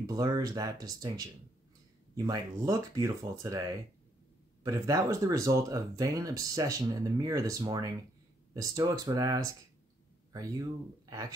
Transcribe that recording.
Blurs that distinction. You might look beautiful today, but if that was the result of vain obsession in the mirror this morning, the Stoics would ask, are you actually